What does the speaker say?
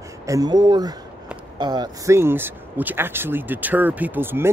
and more things which actually deter people's